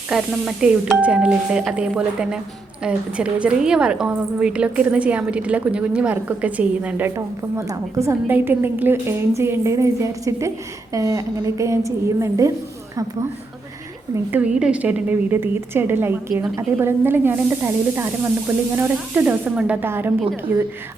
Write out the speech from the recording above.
കാരണം മറ്റേ യൂട്യൂബ് ചാനലുണ്ട്, അതേപോലെ തന്നെ ചെറിയ ചെറിയ വീട്ടിലൊക്കെ ഇരുന്ന് ചെയ്യാൻ പറ്റിയിട്ടുള്ള കുഞ്ഞു കുഞ്ഞു വർക്കൊക്കെ ചെയ്യുന്നുണ്ട് കേട്ടോ. അപ്പം നമുക്ക് സ്വന്തമായിട്ട് എന്തെങ്കിലും ഏൺ ചെയ്യണ്ടേന്ന് വിചാരിച്ചിട്ട് അങ്ങനെയൊക്കെ ഞാൻ ചെയ്യുന്നുണ്ട്. അപ്പോൾ നിങ്ങൾക്ക് വീഡിയോ ഇഷ്ടമായിട്ടുണ്ടെങ്കിൽ വീഡിയോ തീർച്ചയായിട്ടും ലൈക്ക് ചെയ്യണം. അതേപോലെ ഇന്നലെ ഞാൻ എന്റെ തലയിൽ താരം വന്നപ്പോൾ ഇങ്ങനെ ഒരൊറ്റ ദിവസം കൊണ്ടാണ് താരം പോക്കിയത്.